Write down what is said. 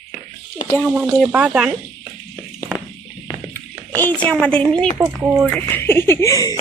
এটা আমাদের বাগান। এই যে আমাদের মিনি পুকুর।